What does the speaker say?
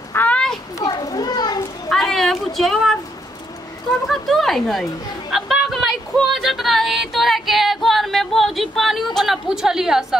आय अरे बुचिया, कब का तू आई है? अब बाग माई खोजत रही तोरा के घर में, भौजी पानियो को ना पूछली हस।